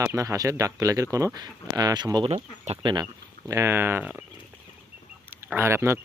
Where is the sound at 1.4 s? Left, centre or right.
Right.